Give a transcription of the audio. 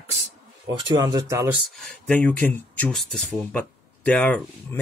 Or $200, then you can choose this phone. But there are